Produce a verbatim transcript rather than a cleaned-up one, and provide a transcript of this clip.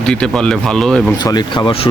দিতে পারলে ভালো এবং সলিড খাবার।